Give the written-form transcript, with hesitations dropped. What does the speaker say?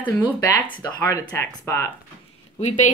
To move back to the heart attack spot. We